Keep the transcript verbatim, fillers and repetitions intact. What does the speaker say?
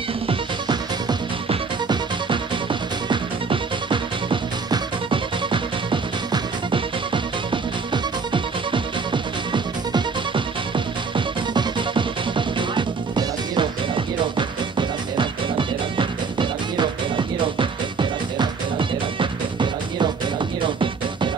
(no speech)